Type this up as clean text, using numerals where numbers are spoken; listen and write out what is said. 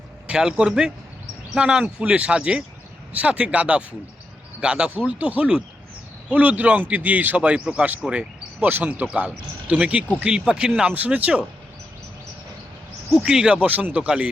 খেয়াল করবে নানান ফুলে সাজে, সাথে গাঁদা ফুল। গাঁদা ফুল তো হলুদ, হলুদ রংটি দিয়েই সবাই প্রকাশ করে বসন্তকাল। তুমি কি কোকিল পাখির নাম শুনেছ? কুকিলরা বসন্তকালে।